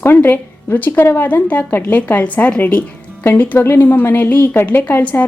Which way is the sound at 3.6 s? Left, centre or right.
Left.